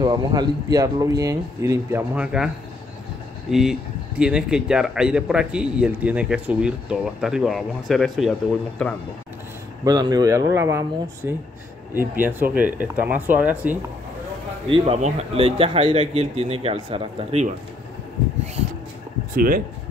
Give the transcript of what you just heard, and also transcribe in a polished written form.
Vamos a limpiarlo bien y limpiamos acá. Y tienes que echar aire por aquí y él tiene que subir todo hasta arriba. Vamos a hacer eso, ya te voy mostrando. Bueno, amigos, ya lo lavamos, sí. Y pienso que está más suave así. Y vamos, le echas aire aquí, él tiene que alzar hasta arriba. ¿Sí ves?